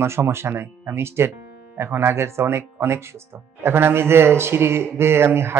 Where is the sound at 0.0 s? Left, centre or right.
Right.